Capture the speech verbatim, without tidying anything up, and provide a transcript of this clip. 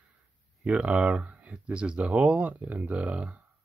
Here are, this is the hole in the